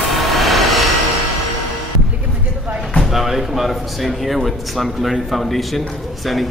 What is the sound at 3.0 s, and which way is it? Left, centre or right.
Speech, centre.